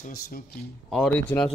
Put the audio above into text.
Suzuki. Original.